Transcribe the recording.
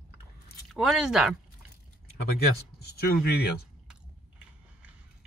What is that? Have a guess. It's two ingredients.